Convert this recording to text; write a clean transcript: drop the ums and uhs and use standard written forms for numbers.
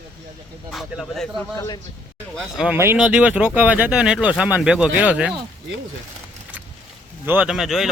હવે મહિનો દિવસ રોકાવા જતા હોય ને એટલો સામાન ભેગો કર્યો છે. એવું છે. જો તમે જોઈ લો.